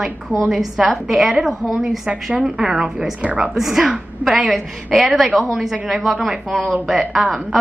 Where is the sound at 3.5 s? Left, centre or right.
Centre.